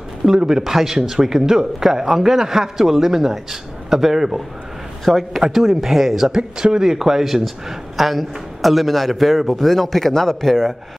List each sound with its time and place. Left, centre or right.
0.4 s a man's voice: centre
5.0 s a man's voice: centre
5.4 s a man's voice: centre
6.3 s a man's voice: right
8.0 s a man's voice: centre